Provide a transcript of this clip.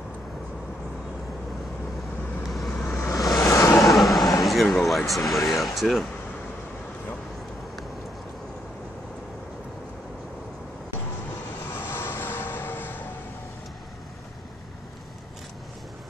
He's gonna go light somebody up too. Yep.